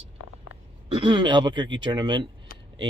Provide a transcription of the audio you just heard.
Albuquerque tournament.